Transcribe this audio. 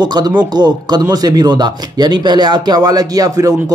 कदमों से भी रौंदा, यानी पहले आग के हवाला किया, फिर उनको।